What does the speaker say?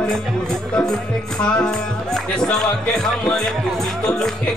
तू ही तो लुट खाया। देशवा के हमरे तू ही तो लुट।